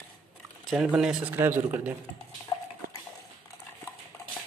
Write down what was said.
Channel पर नए subscribe जरूर कर दें।